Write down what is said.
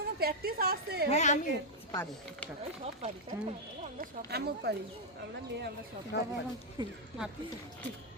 Practice আছে। হ্যাঁ, আমি পারি। সব পারি, তাই তো? আমরা সব আমিও পারি, আমরা মেয়ে, আমরা সব পারি।